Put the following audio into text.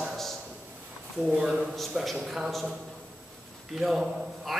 For special counsel. You know, I